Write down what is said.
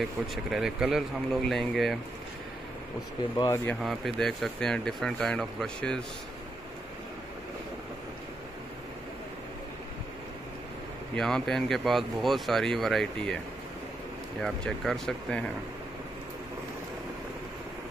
कुछ acrylic colours हम लोग लेंगे। उसके बाद यहाँ पे देख सकते हैं different kind of brushes. यहाँ पे इनके पास बहुत सारी वैरायटी है, ये आप चेक कर सकते हैं।